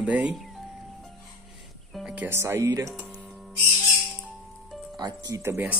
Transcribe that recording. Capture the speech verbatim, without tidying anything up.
Também. Aqui é a saíra. Aqui também a